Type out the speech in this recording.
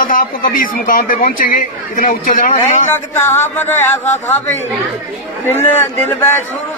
था आपको कभी इस मुकाम पे पहुंचेंगे, इतना ऊंचा जाना? नहीं लगता। हाँ, पर ऐसा था भाई, दिल दिल में शुरू।